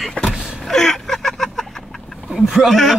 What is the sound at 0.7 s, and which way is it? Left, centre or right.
Vehicle, centre.